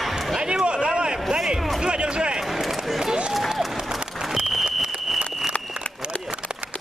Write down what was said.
На него, давай, дави, все, держи.